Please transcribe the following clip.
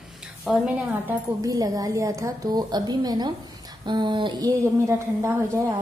और मैंने आटा को भी लगा लिया था। तो अभी मैं ना ये मेरा ठंडा हो जाए।